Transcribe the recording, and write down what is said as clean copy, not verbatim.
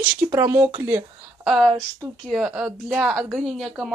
Промокли штуки для отгонения комаров.